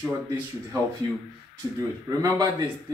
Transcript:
Sure, this should help you to do it. Remember this.